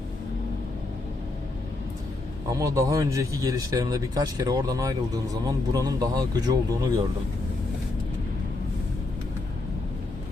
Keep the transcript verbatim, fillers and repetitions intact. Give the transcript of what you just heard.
Ama daha önceki gelişlerimde birkaç kere oradan ayrıldığım zaman buranın daha akıcı olduğunu gördüm.